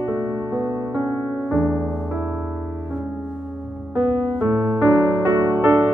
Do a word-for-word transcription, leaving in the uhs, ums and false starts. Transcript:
(no speech)